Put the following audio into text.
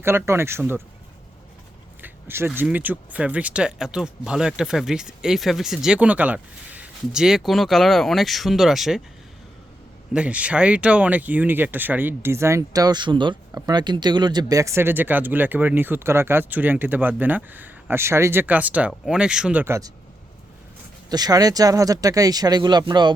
কালারটা অনেক সুন্দর। আসলে জিম্মিচুক ফ্যাব্রিক্সটা এত ভালো একটা ফ্যাব্রিক্স, এই ফ্যাব্রিক্সে যে কোনো কালার অনেক সুন্দর আসে। দেখেন শাড়িটাও অনেক ইউনিক একটা শাড়ি, ডিজাইনটাও সুন্দর। আপনারা কিন্তু এগুলোর যে ব্যাক সাইডে যে কাজগুলো একেবারে নিখুঁত করা কাজ, চুড়ি আংটিতে বাঁধবে না। আর শাড়ির যে কাজটা অনেক সুন্দর কাজ। তো 4500 টাকা এই শাড়িগুলো আপনারা।